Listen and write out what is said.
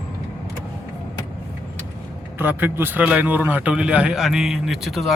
Traffic दुसऱ्या लाईनवरून हटवलेली आहे आणि निश्चितच.